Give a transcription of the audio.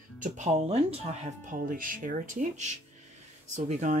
To Poland. I have Polish heritage. So we'll be going.